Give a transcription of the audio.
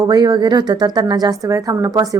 बाई वगैरे होतं, तर त्यांना जास्त वेळ थांबणं पॉसिबल.